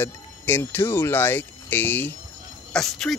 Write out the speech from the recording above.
Into like a street.